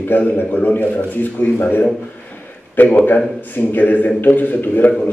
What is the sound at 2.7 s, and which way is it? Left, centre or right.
A man's voice, left.